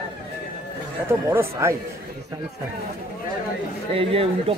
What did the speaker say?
কত বড় সাইজ। এই যে উল্টো।